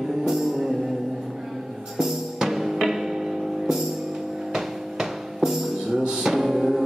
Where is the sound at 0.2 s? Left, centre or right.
Centre.